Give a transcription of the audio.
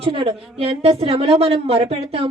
ఎంత శ్రమలో మనం మొరపెడతాము.